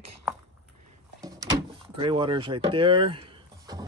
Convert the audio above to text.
Gray water's right there.